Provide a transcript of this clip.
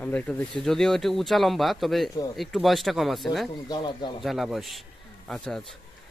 আমরা একটু দেখছি, যদিও একটু উঁচা লম্বা, তবে একটু বয়সটা কম আছে না? জ্বালা জ্বালা। জ্বালা বয়স। আচ্ছা আচ্ছা।